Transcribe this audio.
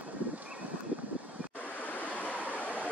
(no speech)